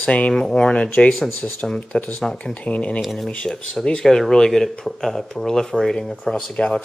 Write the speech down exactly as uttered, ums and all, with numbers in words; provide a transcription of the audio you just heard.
Same or an adjacent system that does not contain any enemy ships. So these guys are really good at uh, proliferating across the galaxy.